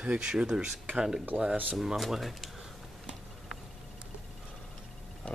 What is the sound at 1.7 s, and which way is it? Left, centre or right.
Speech, centre.